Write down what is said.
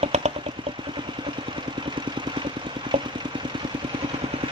(no speech)